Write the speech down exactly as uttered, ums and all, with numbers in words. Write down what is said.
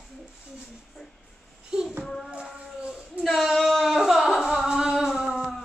No.